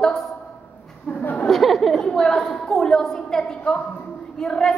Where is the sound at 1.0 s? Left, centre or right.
Left.